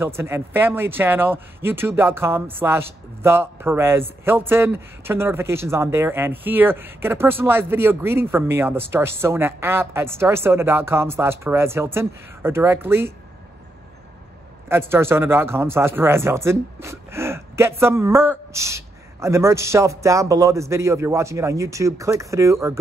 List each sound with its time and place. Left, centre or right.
0.0 s speech: centre
14.7 s speech: centre